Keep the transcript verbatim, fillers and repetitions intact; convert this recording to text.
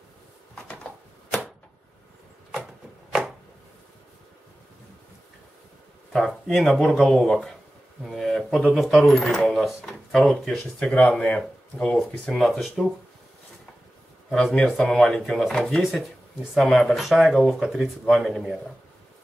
Так, и набор головок. Под одну вторую дюйма у нас короткие шестигранные головки семнадцать штук. Размер самый маленький у нас на десять. И самая большая головка тридцать два миллиметра.